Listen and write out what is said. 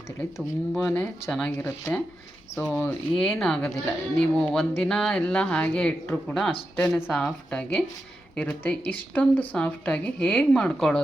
ಅಂತೇಳಿ ತುಂಬಾ ಚೆನ್ನಾಗಿರುತ್ತೆ. ಸೊ ಏನಾಗೋದಿಲ್ಲ, ನೀವು ಒಂದಿನ ಎಲ್ಲ ಹಾಗೆ ಇಟ್ಟರು ಕೂಡ ಅಷ್ಟೇ ಸಾಫ್ಟಾಗಿ ಇರುತ್ತೆ. ಇಷ್ಟೊಂದು ಸಾಫ್ಟಾಗಿ ಹೇಗೆ ಮಾಡ್ಕೊಳ್ಳೋದು?